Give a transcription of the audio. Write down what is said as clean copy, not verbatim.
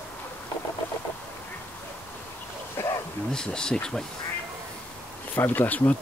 Now this is a 6-weight fiberglass rod.